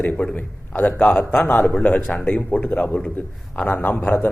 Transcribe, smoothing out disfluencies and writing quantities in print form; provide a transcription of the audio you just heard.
படுமே. அதற்காகத்தான் 4 பிள்ளைகள் சண்டையும் போட்டுக்கிறா போல் இருக்கு. ஆனால் நம் பரதன்.